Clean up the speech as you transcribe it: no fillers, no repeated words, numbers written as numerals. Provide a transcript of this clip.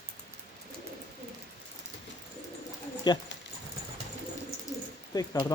Gel. Tekrardan.